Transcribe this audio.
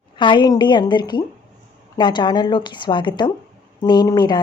Hi అండి అందరికీ, నా ఛానల్లోకి స్వాగతం. నేను మీ.